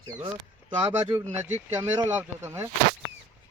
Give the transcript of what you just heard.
છે, બરાબર? તો આ બાજુ નજીક કેમેરો લાવજો તમે.